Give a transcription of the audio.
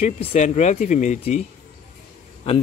3% relative humidity, and